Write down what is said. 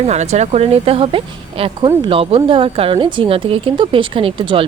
নাড়াচাড়া করে নিতে হবে। এখন লবণ দেওয়ার কারণে ঝিঙা থেকে কিন্তু বেশ খানিকটা জল।